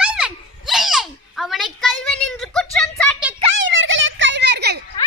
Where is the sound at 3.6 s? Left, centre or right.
Right.